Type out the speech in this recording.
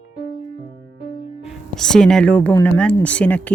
Sinalubong naman sina.